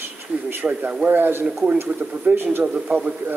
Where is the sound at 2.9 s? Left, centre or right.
Right.